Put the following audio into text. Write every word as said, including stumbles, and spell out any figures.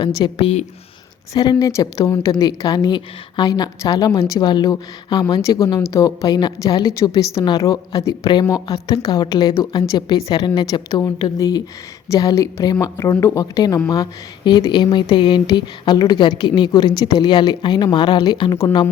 అని చెప్పి శరణ్య చెప్తూ ఉంటుంది. కానీ ఆయన చాలా మంచివాళ్ళు, ఆ మంచి గుణంతో పైన జాలి చూపిస్తున్నారో అది ప్రేమో అర్థం కావట్లేదు అని చెప్పి శరణ్య చెప్తూ ఉంటుంది. జాలి ప్రేమ రెండు ఒకటేనమ్మా, ఏది ఏమైతే ఏంటి, అల్లుడి గారికి నీ గురించి తెలియాలి, ఆయన మారాలి అనుకున్నాము.